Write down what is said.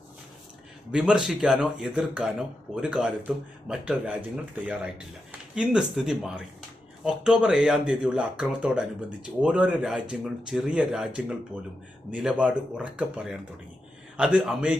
വിമർശിക്കാനോ എതിർക്കാനോ ഒരു കാലത്തും മറ്റു രാജ്യങ്ങൾ തയ്യാറായിട്ടില്ല. ഇന്ന് സ്ഥിതി മാറി. ഒക്ടോബർ 7-ാം തീയതിയുള്ള അക്രമത്തോടനുബന്ധിച്ച് ഓരോരോ രാജ്യങ്ങളും ചെറിയ രാജ്യങ്ങൾ പോലും നിലപാട് ഉറക്കെ പറയാൻ തുടങ്ങി. അത്.